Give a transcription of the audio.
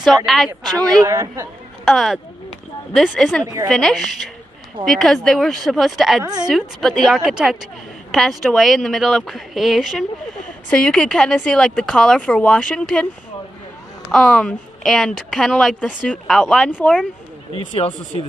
So actually, this isn't finished because they were supposed to add suits, but the architect passed away in the middle of creation. So you could kind of see like the collar for Washington, and kind of like the suit outline for him. You can also see the